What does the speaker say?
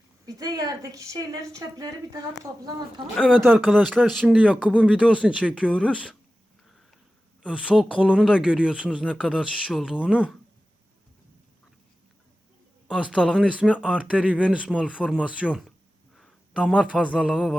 Bir de yerdeki şeyleri, çöpleri bir daha toplama, tamam mı? Evet arkadaşlar, şimdi Yakup'un videosunu çekiyoruz. Sol kolunu da görüyorsunuz ne kadar şiş olduğunu. Hastalığın ismi arteri venüs malformasyon. Damar fazlalığı var.